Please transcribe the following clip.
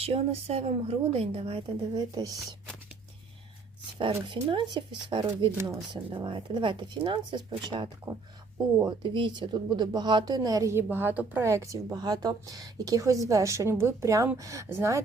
Що несе вам грудень? Давайте дивитись сферу фінансів і сферу відносин. Давайте фінанси спочатку. О, дивіться, тут буде багато енергії, багато проєктів, багато якихось звершень. Ви прям, знаєте,